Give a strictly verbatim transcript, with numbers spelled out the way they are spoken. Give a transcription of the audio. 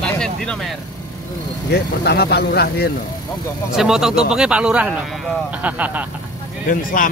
Nggih, pertama Pak Lurah riyen lho. Sing motong tumpengnya Pak Lurah no. Ben selamat.